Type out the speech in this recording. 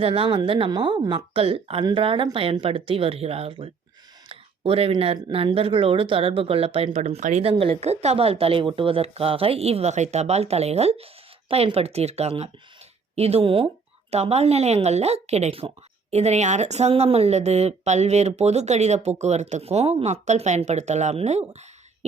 இதை தான் வந்து நம்ம மக்கள் அன்றாடம் பயன்படுத்தி வருகிறார்கள். உறவினர், நண்பர்களோடு தொடர்பு கொள்ள பயன்படும் கடிதங்களுக்கு தபால் தலை ஒட்டுவதற்காக இவ்வகை தபால் தலைகள் பயன்படுத்தியிருக்காங்க. இதுவும் தபால் நிலையங்களில் கிடைக்கும். இதனை அரசாங்கம் அல்லது பல்வேறு பொது கடித போக்குவரத்துக்கும் மக்கள் பயன்படுத்தலாம்னு.